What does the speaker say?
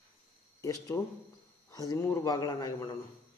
ಎಷ್ಟು? 13 ಭಾಗಗಳನ್ನಾಗಿ ಮಾಡೋಣ.